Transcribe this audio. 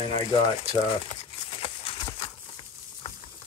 And I got